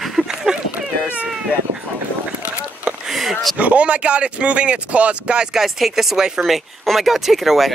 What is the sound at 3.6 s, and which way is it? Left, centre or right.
Speech, right.